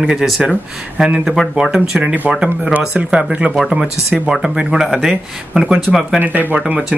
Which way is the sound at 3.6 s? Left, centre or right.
Centre.